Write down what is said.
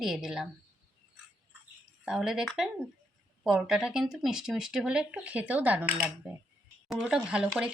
দিয়ে দিলাম। তাহলে দেখবেন পরোটাটা কিন্তু মিষ্টি মিষ্টি হলে একটু খেতেও দারুণ লাগবে। পুরোটা ভালো করে।